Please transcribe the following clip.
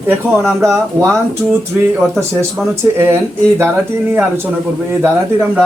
এখন আমরা 1 2 3 অর্থাৎ শেষ মান হচ্ছে n, এই ধারাটি নিয়ে আলোচনা করব। এই ধারাটির আমরা